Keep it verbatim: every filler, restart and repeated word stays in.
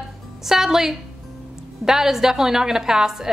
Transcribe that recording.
Sadly, that is definitely not gonna pass.